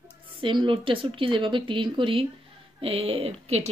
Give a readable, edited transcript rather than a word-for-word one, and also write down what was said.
Same লোট্টা শুটকি যেভাবে clean করি কেটে।